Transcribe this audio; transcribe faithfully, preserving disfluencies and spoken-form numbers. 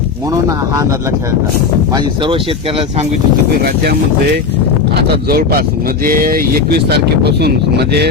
म्हणून हा अंदाज लक्षात घ्यायचा. माझी सर्व शेतकऱ्याला सांगू इच्छितो की राज्यामध्ये आता जवळपास म्हणजे एकवीस तारखेपासून म्हणजे.